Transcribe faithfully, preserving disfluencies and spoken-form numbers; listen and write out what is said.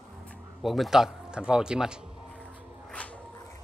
quận Bình Tân, thành phố Hồ Chí Minh.